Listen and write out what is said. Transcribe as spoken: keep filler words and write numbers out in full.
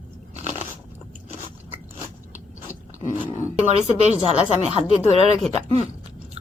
মরিচে বেশ ঝাল আছে, আমি হাত দিয়ে ধরে রেখে এটা। হুম।